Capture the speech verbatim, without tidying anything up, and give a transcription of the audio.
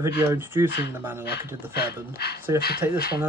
Video introducing the Manor like I did the Fairbairn, so you have to take this one.